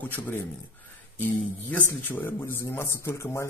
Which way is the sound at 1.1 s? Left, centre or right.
Left.